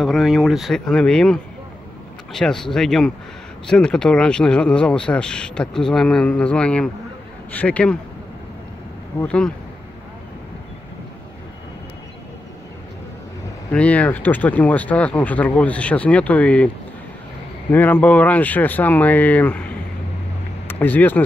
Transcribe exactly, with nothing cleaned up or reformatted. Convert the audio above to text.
В районе улицы Анавиим. Сейчас зайдем в центр, который раньше назывался так называемым названием Шекем. Вот он. Вернее, то, что от него осталось, потому что торговли сейчас нету. И, наверное, был раньше самый известный.